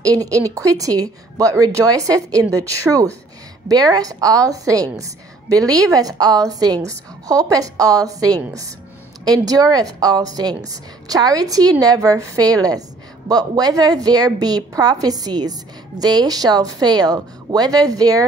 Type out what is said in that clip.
In iniquity, but rejoiceth in the truth, beareth all things, believeth all things, hopeth all things, endureth all things. Charity never faileth, but whether there be prophecies, they shall fail. Whether there